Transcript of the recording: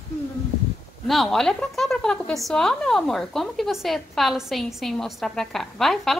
Não, olha pra cá pra falar com o pessoal, meu amor. Como que você fala sem mostrar pra cá? Vai, fala.